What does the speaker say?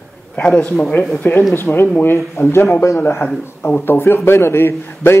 في حاجة اسمه، في علم اسمه علم إيه؟ الجمع بين الأحاديث أو التوفيق بين الايه؟ بين.